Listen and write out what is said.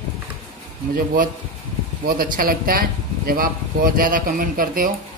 मुझे बहुत बहुत अच्छा लगता है जब आप बहुत ज़्यादा कमेंट करते हो।